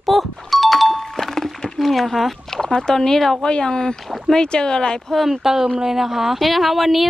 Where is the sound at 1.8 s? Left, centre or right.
Centre.